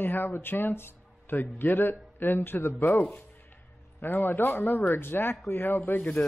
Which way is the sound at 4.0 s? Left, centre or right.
Left.